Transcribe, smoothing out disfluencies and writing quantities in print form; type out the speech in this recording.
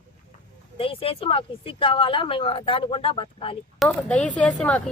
దయచేసి మాకు ఇసుక కావాలా, మేము దాని గుండా బతకాలి. దయచేసి మాకు.